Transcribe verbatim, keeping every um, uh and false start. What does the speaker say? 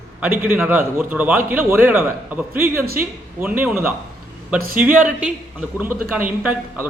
அடிக்கடி நடராது. ஒருத்தரோட வாழ்க்கையில் ஒரே தடவை. அப்போ ஃப்ரீக்வன்சி ஒன்றே ஒன்று தான். பட் சிவியாரிட்டி, அந்த குடும்பத்துக்கான இம்பேக்ட், அதோட.